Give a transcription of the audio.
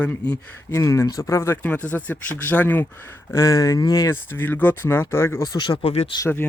I innym. Co prawda klimatyzacja przy grzaniu nie jest wilgotna, tak? Osusza powietrze,